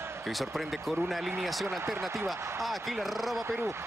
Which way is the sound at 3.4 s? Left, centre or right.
Right.